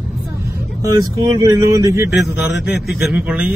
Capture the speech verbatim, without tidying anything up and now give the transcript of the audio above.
और स्कूल में इन लोगों ने देखिए ड्रेस उतार देते हैं, इतनी गर्मी पड़ रही है।